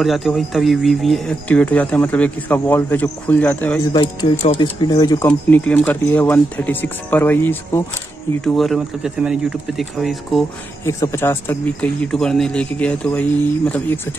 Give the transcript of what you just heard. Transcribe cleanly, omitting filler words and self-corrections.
जाते हो भाई तब ये वीवी एक्टिवेट हो जाता है, मतलब एक इसका वॉल्व है जो खुल जाता है। इस बाइक की टॉप स्पीड है जो कंपनी क्लेम करती है 136 पर भाई इसको यूट्यूबर मतलब जैसे मैंने यूट्यूब पे देखा भाई इसको 150 तक भी कई यूट्यूबर ने लेके गया है। तो भाई मतलब 140।